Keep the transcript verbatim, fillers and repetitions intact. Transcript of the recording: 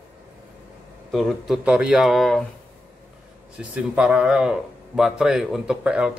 Tutorial sistem paralel baterai untuk P L T.